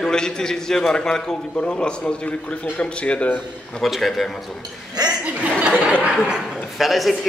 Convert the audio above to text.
Důležitý říct, že Marek má takovou výbornou vlastnost, že kdykoliv někam přijede. No počkej, to je moc. Felezitky.